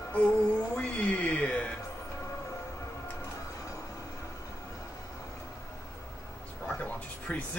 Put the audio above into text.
Oh yeah. This rocket launcher's pretty sick.